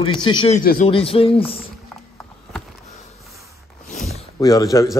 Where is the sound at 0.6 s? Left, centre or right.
Left.